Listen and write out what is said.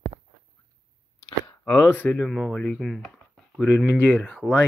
Ассалаумағалейкум, көрермендер! Лайк.